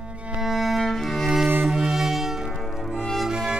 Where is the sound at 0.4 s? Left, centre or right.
Centre.